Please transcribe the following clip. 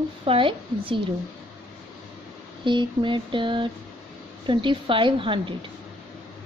250, एक मिनट, 2500।